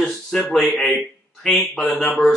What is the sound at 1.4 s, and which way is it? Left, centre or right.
Speech, centre.